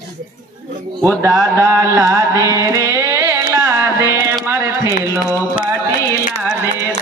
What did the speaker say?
ओ दादा ला दे रे ला दे मर थेलो पाटी ला दे।